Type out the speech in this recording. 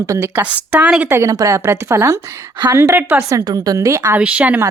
ఉంటుంది. కష్టానికి తగిన ప్రతిఫలం 100% ఉంటుంది. ఆ విషయాన్ని.